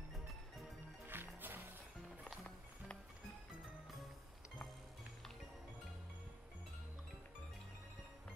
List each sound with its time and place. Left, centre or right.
1.0 s music: right